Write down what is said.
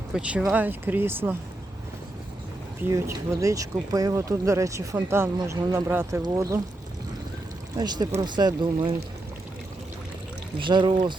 Відпочивають, крісла, п'ють водичку, пиво. Тут, до речі, фонтан, можна набрати воду. Бачите, про все думають. В жару.